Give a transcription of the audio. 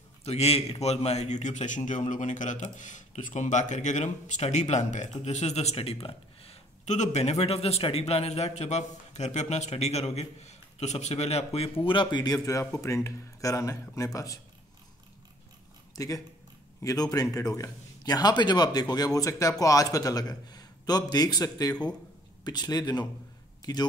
तो ये it was my YouTube session जो हम लोगों ने करा था। तो इसको हम बैक करके अगर हम स्टडी प्लान पे आए तो this is the study plan. तो the benefit of the study plan is that जब आप घर पे अपना स्टडी करोगे तो सबसे पहले आपको ये पूरा पीडीएफ जो है आपको प्रिंट कराना है अपने पास, ठीक है। ये तो प्रिंटेड हो गया। यहाँ पे जब आप देखोगे, अब हो सकता है आपको आज पता लगा है, तो आप देख सकते हो पिछले दिनों की जो।